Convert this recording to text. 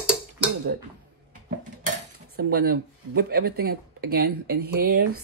A little bit. So I'm gonna whip everything up again in here.